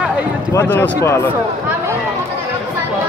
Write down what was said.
Guarda lo squalo.